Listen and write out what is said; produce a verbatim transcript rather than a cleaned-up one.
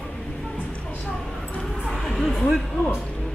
Das ist voll cool.